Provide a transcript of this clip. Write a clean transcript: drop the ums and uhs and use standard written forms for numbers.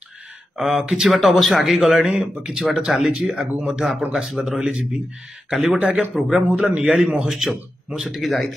କିଛି ବାଟ ଅବଶ୍ୟ ଆଗେଇ ଗଲାଣି, କିଛି ବାଟ ଚାଲିଛି, ଆଗକୁ ମଧ୍ୟ ଆପଣଙ୍କ ଆଶୀର୍ବାଦ ରହିଲେ ଯିବି। କାଲି ଗୋଟେ ଆଜ୍ଞା ପ୍ରୋଗ୍ରାମ ହଉଥିଲା ନିଆଳି ମହୋତ୍ସବ, ମୁଁ ସେଠିକି ଯାଇଥିଲି।